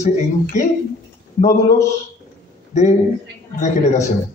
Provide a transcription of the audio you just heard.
¿En qué? Nódulos de regeneración.